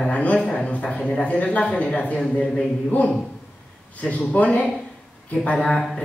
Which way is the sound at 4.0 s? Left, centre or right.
Left.